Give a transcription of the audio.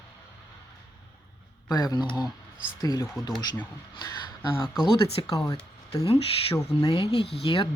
Певного стилю художнього. Колода цікава тим, що в неї є